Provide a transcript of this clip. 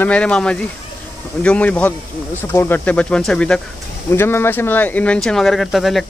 मेरे मामा जी जो मुझे बहुत सपोर्ट करते हैं बचपन से अभी तक। जब मैं वैसे मतलब इन्वेंशन वगैरह करता था।